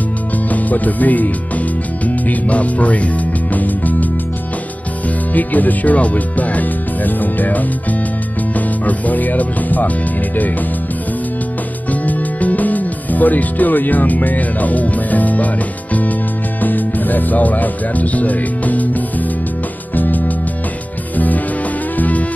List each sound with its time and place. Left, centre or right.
0.5 s speech: left
5.3 s speech: left
11.9 s music: left
16.6 s speech: left
21.9 s music: left